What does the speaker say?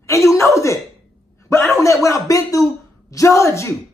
And you know that. But I don't let what I've been through judge you.